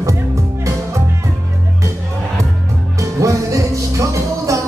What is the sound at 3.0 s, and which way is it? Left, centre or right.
Music, right.